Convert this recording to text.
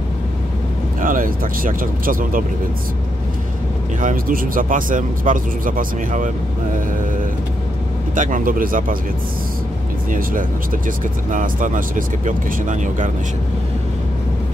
Ale tak czy jak czas mam dobry, więc jechałem z dużym zapasem, z bardzo dużym zapasem jechałem. I tak mam dobry zapas, więc nie jest źle. Na 40, na 45 śniadanie ogarnę się.